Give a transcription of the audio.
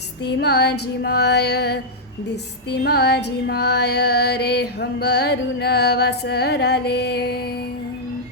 दिसती माझी माय, दिसती माझी माय रे हंबरून वासराले.